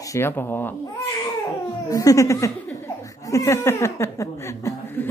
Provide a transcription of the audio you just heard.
Siab puas hov?